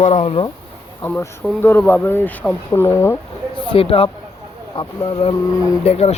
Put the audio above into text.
করা হলো। আমরা সুন্দরভাবে সম্পূর্ণ সেট আপ আপনার ডেকোরেশন।